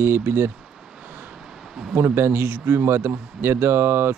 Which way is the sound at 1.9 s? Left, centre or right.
Right.